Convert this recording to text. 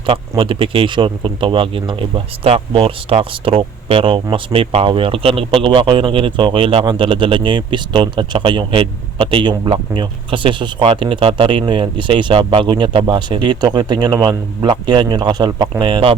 Stock modification kung tawagin ng iba. Stock bore, stock stroke, pero mas may power. Pagka nagpagawa kayo ng ganito, kailangan dala-dala nyo yung piston at saka yung head, pati yung block nyo. Kasi susukatin ni Tata Rino yan isa-isa bago niya tabasin. Dito kita nyo naman, block yan yung nakasalpak na yan.